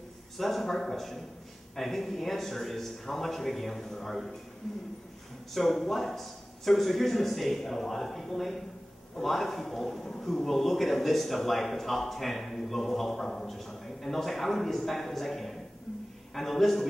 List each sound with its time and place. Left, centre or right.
0.4 s a man's voice: centre
5.5 s a man's voice: centre